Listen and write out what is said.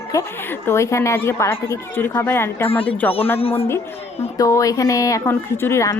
তো এখানে আজকে পাড়া থেকে খিচুড়ি খাবে, আর এটা আমাদের জগন্নাথ মন্দির। তো এখানে এখন খিচুড়ি রান্না।